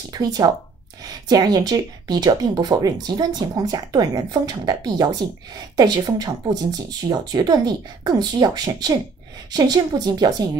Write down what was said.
推敲。简而言之，笔者并不否认极端情况下断然封城的必要性，但是封城不仅仅需要决断力，更需要审慎。审慎不仅表现于。